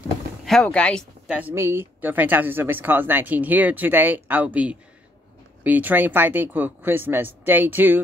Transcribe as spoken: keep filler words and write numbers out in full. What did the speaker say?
Hello guys, that's me, the Fantastic Service Calls nineteen here. Today I'll be be twenty-five day for Christmas Day two.